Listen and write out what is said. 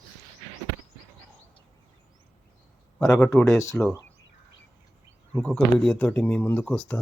మరొక 2 డేస్లో ఇంకొక వీడియోతోటి మీ ముందుకు వస్తాను.